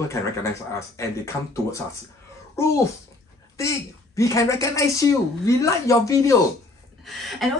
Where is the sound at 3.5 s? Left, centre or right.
Centre.